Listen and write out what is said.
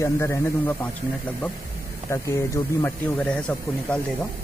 अंदर रहने दूंगा 5 मिनट लगभग, ताकि जो भी मट्टी वगैरह है सबको निकाल देगा।